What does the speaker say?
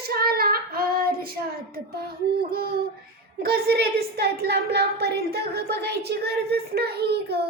कशाला आरशात पाहू ग, गजरे दिसतात लांब लांबपर्यंत ग, बघायची गरजच नाही ग.